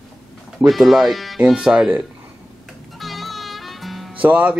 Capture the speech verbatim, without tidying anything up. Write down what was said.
with the light inside it. So obviously.